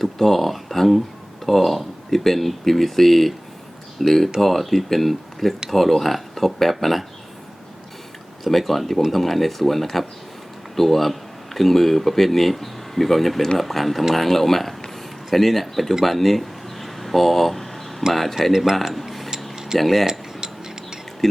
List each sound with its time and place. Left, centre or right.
0.0 s speech: centre
8.4 s speech: centre
16.0 s a sound: centre
18.1 s speech: centre
18.5 s speech: centre
19.5 s tick-tock: right
19.8 s speech: centre
20.1 s cutlery: right